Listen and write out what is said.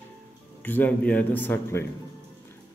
Güzel bir yerde saklayın.